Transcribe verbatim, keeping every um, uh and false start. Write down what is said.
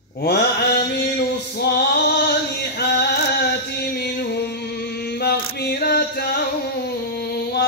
وعملوا الصالحات منهم مغفرة.